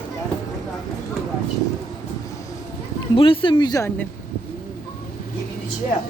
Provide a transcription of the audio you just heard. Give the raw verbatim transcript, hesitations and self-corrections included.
Yani oradan bir zor açılıyor. Burası müze anne. Geminin içine yap.